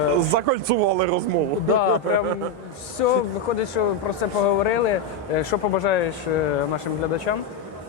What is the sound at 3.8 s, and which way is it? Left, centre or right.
Speech, left.